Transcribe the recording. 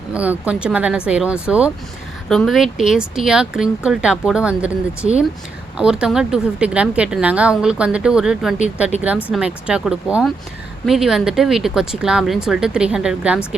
கொஞ்சமாக தானே செய்கிறோம். ஸோ ரொம்பவே டேஸ்டியாக க்ரிங்கிள் டாப்போடு வந்துருந்துச்சு. ஒருத்தவங்க 250 கிராம் கேட்டிருந்தாங்க. அவங்களுக்கு வந்துட்டு ஒரு 20-30 கிராம்ஸ் நம்ம எக்ஸ்ட்ரா கொடுப்போம். மீதி வந்துட்டு வீட்டுக்கு வச்சுக்கலாம் அப்படின்னு சொல்லிட்டு 300 கிராம்ஸ்.